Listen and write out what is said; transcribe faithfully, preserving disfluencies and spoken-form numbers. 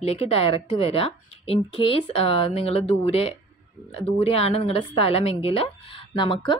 ലേക്ക് direct വരിക. In case നിങ്ങൾ ദൂരെ ദൂരെയാണ് നിങ്ങളുടെ സ്ഥലമെങ്കിൽ നമുക്ക്.